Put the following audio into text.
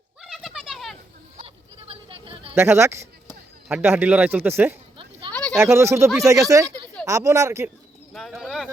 দেখা যাক, হাড্ডা হাড্ডি লড়াই চলতেছে। এখন তো সূর্য পিছাই গেছে। আপনার কি?